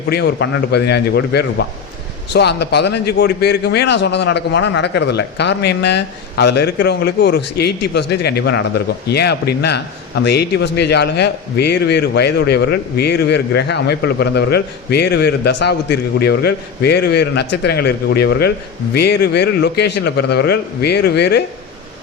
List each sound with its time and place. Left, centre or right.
0.1 s a man's voice: left